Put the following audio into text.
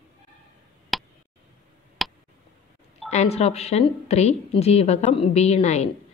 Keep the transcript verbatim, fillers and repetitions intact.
Answer option three, ജീവകം B nine.